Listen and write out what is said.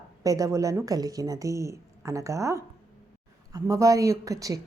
పెదవులను కలిగినది. అనగా అమ్మవారి యొక్క.